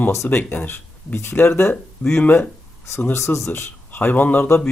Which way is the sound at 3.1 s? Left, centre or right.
Left.